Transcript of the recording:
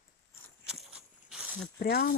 Вот прямо.